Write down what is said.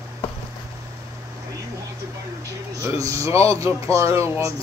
This is also part of one.